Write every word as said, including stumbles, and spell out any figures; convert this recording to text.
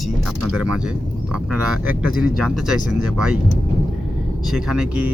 আপনাদের মাঝে। তো আপনারা একটা জিনিস জানতে চাইছেন যে ভাই, সেখানে কি